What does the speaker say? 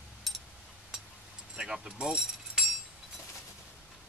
Take off the bolt.